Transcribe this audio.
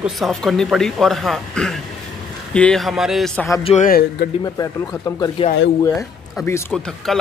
को साफ़ करनी पड़ी। और हाँ, ये हमारे साहब जो है गड्डी में पेट्रोल ख़त्म करके आए हुए हैं, अभी इसको धक्का।